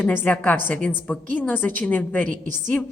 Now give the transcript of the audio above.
Не злякався, він спокійно зачинив двері і сів.